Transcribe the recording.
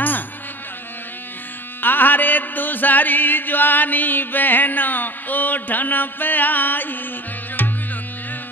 अरे दूसरी जवानी बहन ओठन पे आई।